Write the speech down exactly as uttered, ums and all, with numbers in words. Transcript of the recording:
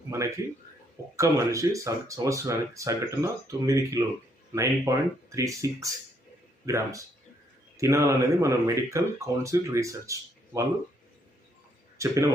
మనకి ఒక్క మనిషి స- సంవత్సరానికి సగటున తొమ్మిది కిలోలు nine point three six grams తినాలనేది మన medical council research వాళ్ళు చెప్పిన.